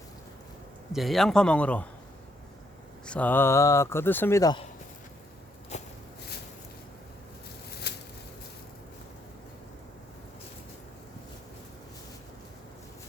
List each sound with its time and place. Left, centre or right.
0.9 s a man's voice: centre
3.1 s speech: centre
5.7 s walk: left
7.9 s a sound: left